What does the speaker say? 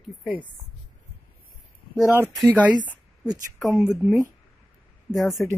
Face. There are three guys which come with me. They are sitting.